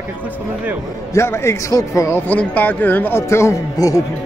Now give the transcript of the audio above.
Goed van de film. Ja, maar ik schrok vooral van een paar keer een atoombom.